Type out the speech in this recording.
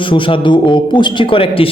সুস্বাদু ও পুষ্টিকর একটি।